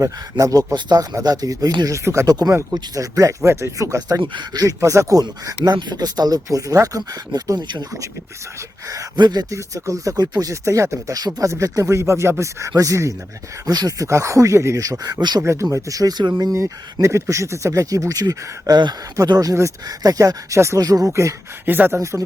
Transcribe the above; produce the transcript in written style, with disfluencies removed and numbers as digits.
На блокпостах надати відповідний же, сука, документ, хочеться ж, блядь, в этой, сука, стране жить по закону. Нам, сука, стали в позу раком, ніхто нічого не хоче підписати. Ви, блядь, дивіться, коли в такій позі стоятимете, щоб вас, блядь, не виїбав я без вазеліна, блядь. Ви що, сука, охуєлі или що? Ви що, блядь, думаєте, що якщо ви мені не підпишете це, блядь, їбучий подорожній лист, так я зараз сложу руки і завтра ніхто не